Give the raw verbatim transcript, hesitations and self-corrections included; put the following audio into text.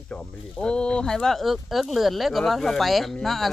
จอมมะลิ โอ้ให้ว่าเอิกเอิกเลือนเลยก็ว่าเข้าไปนะ。